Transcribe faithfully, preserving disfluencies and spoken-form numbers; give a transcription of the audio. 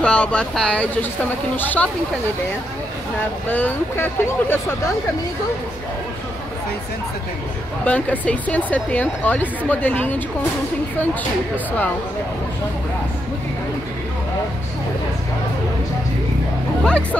Pessoal, boa tarde. Hoje estamos aqui no Shopping Canindé, na banca. Que número da sua banca, amigo? seiscentos e setenta. Banca seiscentos e setenta. Olha esses modelinhos de conjunto infantil, pessoal. Quais são?